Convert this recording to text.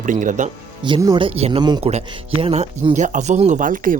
அப்படிங்கிறது தான் என்னோட எண்ணமும் கூட. ஏன்னா இங்கே அவங்கவுங்க வாழ்க்கையை.